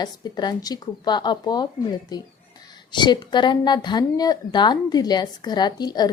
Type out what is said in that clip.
पितरांची कृपा आपोआप मिळते. शेतकऱ्यांना धान्य दान दिल्यास घरातील.